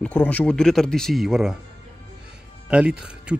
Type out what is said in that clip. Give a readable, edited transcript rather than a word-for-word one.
نروحو نشوفو 2 litres dCi وراه 1 litre.